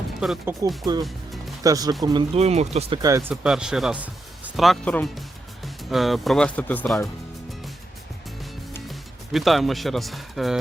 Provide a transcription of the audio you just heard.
Перед покупкою. Теж рекомендуємо, хто стикається перший раз з трактором, провести тест-драйв. Вітаємо ще раз.